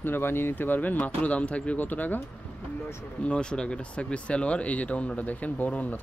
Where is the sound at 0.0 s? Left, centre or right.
Left.